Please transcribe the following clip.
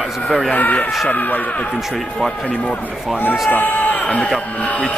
Are very angry at the shabby way that they've been treated by Penny Mordaunt, the Prime Minister, and the government. We